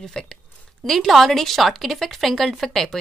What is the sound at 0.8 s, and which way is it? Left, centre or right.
Speech, centre.